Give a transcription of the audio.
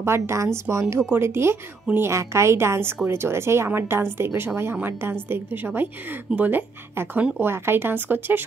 সবার ডান্স বন্ধ করে দিয়ে উনি একাই ডান্স করে চলেছে। এই আমার ডান্স দেখবে সবাই, আমার ডান্স দেখবে সবাই বলে এখন ও একাই ডান্স করছে।